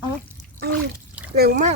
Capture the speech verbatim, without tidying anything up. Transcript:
เอา เร็วมาก